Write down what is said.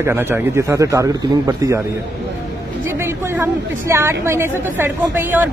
कहना चाहेंगे जिस तरह से टारगेट किलिंग बढ़ती जा रही है? जी बिल्कुल, हम पिछले 8 महीने से तो सड़कों पे ही और।